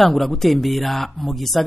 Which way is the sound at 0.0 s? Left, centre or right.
Centre.